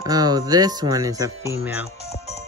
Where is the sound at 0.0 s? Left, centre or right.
Centre.